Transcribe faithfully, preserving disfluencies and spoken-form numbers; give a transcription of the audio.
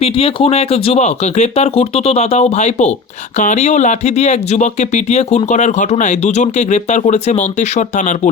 পিটিয়ে খুন এক যুবক, গ্রেপ্তার খুড়তুতো দাদা ও ভাইপো। কাঁড়ি ও লাঠি দিয়ে এক যুবককে পিটিয়ে খুন করার ঘটনায় দুজনকে গ্রেপ্তার করেছে মন্তেশ্বর থানার পুলিশ।